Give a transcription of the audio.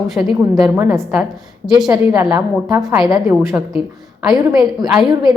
औषधी गुणधर्म नसतात, जे शरीराला मोठा फायदा देऊ शकतील. आयुर्वेद.